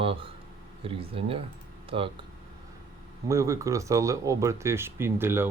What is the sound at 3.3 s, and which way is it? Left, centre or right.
Speech, centre.